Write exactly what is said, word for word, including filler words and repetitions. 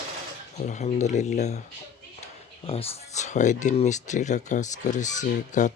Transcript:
আলহামদুলিল্লাহ, আজ ছয় দিন মিস্ত্রিরা কাজ করেছে। গাঁথ।